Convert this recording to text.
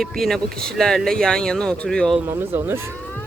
Hep yine bu kişilerle yan yana oturuyor olmamız onur.